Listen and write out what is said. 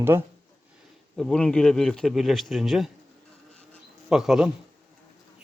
Bunun ile birlikte birleştirince bakalım.